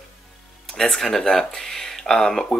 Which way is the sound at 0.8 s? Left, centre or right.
Centre.